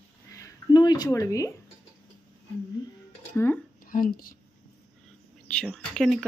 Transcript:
नोई चोल भी। हाँ जी। अच्छा, क्या निकल।